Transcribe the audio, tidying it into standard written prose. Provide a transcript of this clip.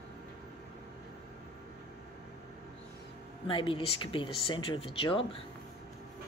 Maybe this could be the centre of the job.